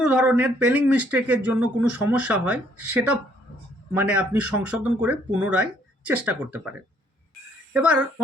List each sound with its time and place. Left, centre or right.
0.0 s speech: centre
7.7 s speech: centre